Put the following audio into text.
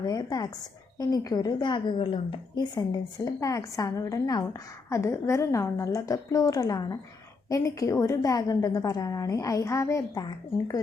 A bags. എനിക്കൊരു ബാഗുകളുണ്ട്. ഈ സെൻറ്റൻസിൽ bags ആണ് ഇവിടെ നൗൺ. അത് വെറും നൗൺ അല്ല, അത് പ്ലൂറലാണ്. എനിക്ക് ഒരു ബാഗ് ഉണ്ടെന്ന് പറയാനാണെങ്കിൽ I have a bag. എനിക്കൊരു.